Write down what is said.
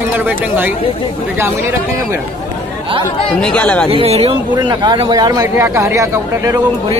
Single बेच देंगे भाई, तो जामी नहीं रखेंगे फिर। तुमने क्या लगा दिया? एरिया में पूरे नकार बाजार में ऐसे आकर हरिया कबूतर दे रहे हो।